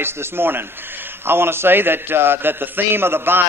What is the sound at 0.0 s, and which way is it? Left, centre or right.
A man's voice, right.